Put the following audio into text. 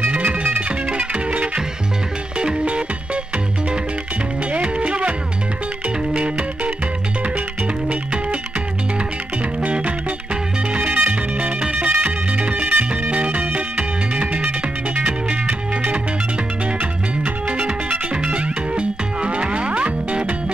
Ekio bono.